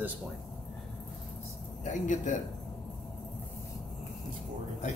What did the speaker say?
This point. I can get that. It's 4. I